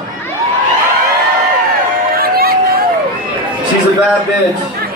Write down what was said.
She's a bad bitch.